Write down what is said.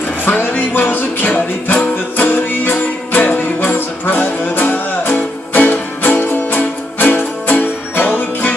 Freddie was a caddy, packed the 38 caddy was a private eye. All the kids.